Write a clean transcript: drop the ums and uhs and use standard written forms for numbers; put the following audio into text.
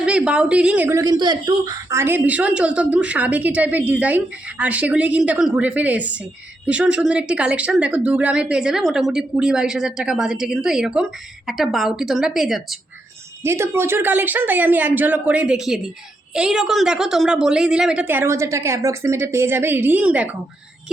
এই বাউটি রিং, এগুলো কিন্তু একটু আগে ভীষণ চলতো, একদম সাবেকি টাইপের ডিজাইন, আর সেগুলোই কিন্তু এখন ঘুরে ফিরে এসছে। ভীষণ সুন্দর একটি কালেকশন। দেখো 2 গ্রামে পেয়ে যাবে, মোটামুটি 20-22 হাজার টাকা বাজেটে কিন্তু এরকম একটা বাউটি তোমরা পেয়ে যাচ্ছ। যেহেতু প্রচুর কালেকশন, তাই আমি এক ঝলক করেই দেখিয়ে দিই। এই রকম দেখো, তোমরা বলেই দিলাম, এটা 13,000 টাকা অ্যাপ্রক্সিমেটে পেয়ে যাবে। রিং দেখো।